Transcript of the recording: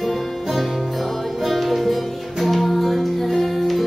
กอดมันให้เหมือนที่กอดเธอ